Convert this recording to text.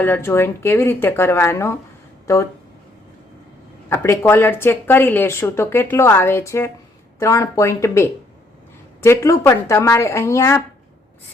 Caller joint કેવી રીતે કરવાનો? તો આપણે કોલર ચેક કરી લેશું તો કેટલો આવે છે? 3.2 જેટલું પણ તમારે અહીંયા.